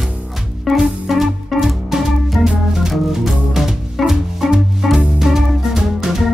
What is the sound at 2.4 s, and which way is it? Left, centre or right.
Organ, centre.